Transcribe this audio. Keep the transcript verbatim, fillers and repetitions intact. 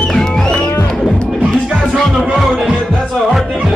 These guys are on the road, and it, that's a hard thing to